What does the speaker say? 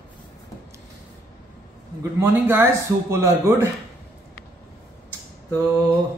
Good morning guys, hope all are good. तो।